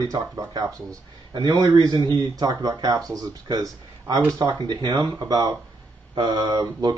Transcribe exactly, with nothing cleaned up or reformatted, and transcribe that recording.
He talked about capsules. And the only reason he talked about capsules is because I was talking to him about uh, location.